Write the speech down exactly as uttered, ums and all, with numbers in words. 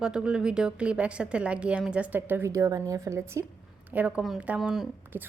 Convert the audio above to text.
কতগুলো video clip একসাথে লাগিয়ে আমি জাস্ট একটা ভিডিও বানিয়ে ফেলেছি, এরকম তেমন কিছু।